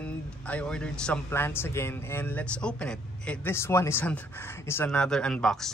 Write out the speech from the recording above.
And I ordered some plants again, and let's open it. This one is another unboxing.